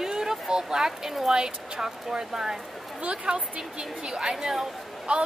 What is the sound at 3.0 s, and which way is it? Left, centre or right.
A woman's voice, right.